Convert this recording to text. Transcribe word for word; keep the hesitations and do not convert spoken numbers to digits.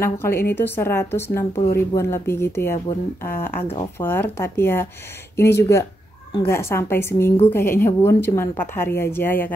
Aku kali ini tuh seratus enam puluh ribuan lebih gitu ya bun, uh, agak over, tapi ya ini juga nggak sampai seminggu kayaknya bun, cuman empat hari aja ya kan.